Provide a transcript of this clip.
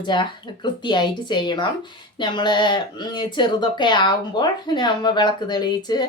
കൃത്യമായിട്ട് ചെയ്യണം. നമ്മൾ ചെറുതൊക്കെ ആവുമ്പോൾ നമ്മൾ വിളക്ക് തെളിയിച്ച്.